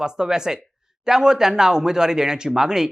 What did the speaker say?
वास्तव्यास आहेत. त्यामुळे त्यांना उमेदवारी देण्याची मागणी.